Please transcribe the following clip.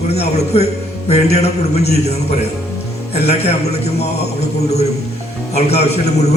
പറഞ്ഞാൽ അവൾക്ക് വേണ്ടിയാണ് കുടുംബം ജീവിക്കുന്നതെന്ന് പറയാം. എല്ലാ ക്യാമ്പുകളിലേക്കും അവളെ കൊണ്ടുവരും. അവൾക്ക് ആവശ്യമുള്ള മുഴുവൻ.